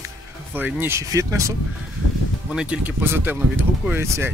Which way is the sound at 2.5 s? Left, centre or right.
Centre.